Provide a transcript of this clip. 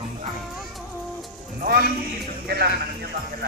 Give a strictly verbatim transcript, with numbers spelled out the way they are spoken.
Non ilitum kelang nang nyabang.